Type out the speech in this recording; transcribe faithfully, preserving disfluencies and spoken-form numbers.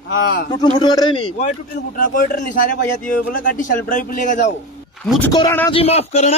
हाँ। टूटन फुटन डरे नहीं, कोई टूटन फुटना कोई डर नहीं। सारे भैया बोला गाड़ी सेल्फ ड्राइव पे लेकर जाओ। मुझको राणा जी माफ करना।